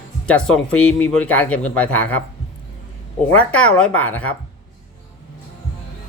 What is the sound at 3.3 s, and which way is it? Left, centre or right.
Speech, centre.